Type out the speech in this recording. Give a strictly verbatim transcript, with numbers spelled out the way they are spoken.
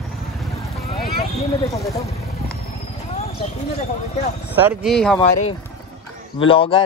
चड्डी में देखोगे तुम, चड्डी में देखोगे क्या? सर जी हमारे व्लॉगर।